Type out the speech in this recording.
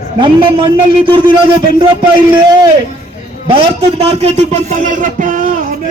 ನಮ್ಮ ಮಣ್ಣಲ್ಲಿ ದುಡ್ದಿರೋದು ಬನ್ರಪ್ಪ ಇಲ್ಲಿ. ಭಾರತದ ಮಾರ್ಕೆಟ್ ಬಂತಾಗಲ್ರಪ್ಪ.